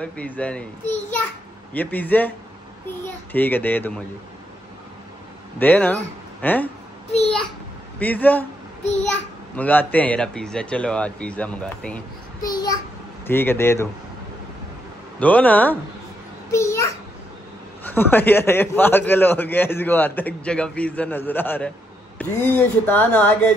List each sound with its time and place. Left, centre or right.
0.0 s a man's voice: centre
5.6 s a man's voice: centre
7.1 s a sound: left
8.0 s a man's voice: centre
8.8 s a sound: left
9.6 s speech: centre
12.4 s child singing: centre
13.3 s a man's voice: centre
15.1 s speech: centre
16.5 s a sound: centre
17.8 s a man's voice: centre